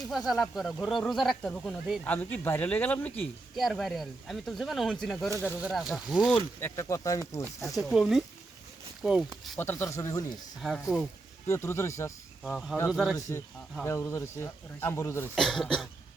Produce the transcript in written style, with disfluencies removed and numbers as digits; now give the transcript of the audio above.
কি পয়সা লাভ করো, ঘর রোজা রাখতে হবে কোনোদিন? আমি কি বাইরে লয়ে গেলাম নাকি? কে আর বাইরে? আমি তো জীবনে শুনছি না ঘরে রোজা রাখা। ভুল একটা কথা আমি কই। আচ্ছা কও নি, কও। কথা তোর ছবি শুনিস? হ্যাঁ কও। তুই তো রোজা রইছাস? হ্যাঁ, রোজা রাখছি। হ্যাঁ, রোজা রইছে, আম্ব রোজা রইছে।